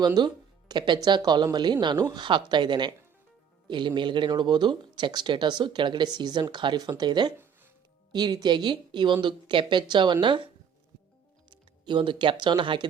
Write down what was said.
ಒಂದು ಕೆಪೆಚ್ಚ ಕಾಲಮಲ್ಲಿ ನಾನು ಹಾಕ್ತಾ ಇದ್ದೇನೆ. ಇಲ್ಲಿ ಮೇಲ್ಗಡೆ ನೋಡ್ಬೋದು ಚೆಕ್ ಸ್ಟೇಟಸ್ಸು, ಕೆಳಗಡೆ ಸೀಸನ್ ಖಾರಿಫ್ ಅಂತ ಇದೆ. ಈ ರೀತಿಯಾಗಿ ಈ ಒಂದು ಕ್ಯಾಪ್ಚಾವನ್ನು ಹಾಕಿದ.